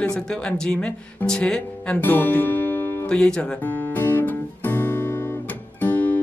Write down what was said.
ले सकते हो, एंड जी में 6 एंड 2 3, तो यही चल रहा है।